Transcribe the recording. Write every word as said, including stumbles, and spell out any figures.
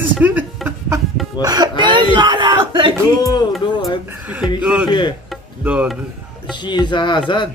What I no, no, I'm speaking English here. Dog. She is a hazard.